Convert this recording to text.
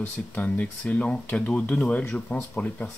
C'est un excellent cadeau de Noël, je pense, pour les personnes.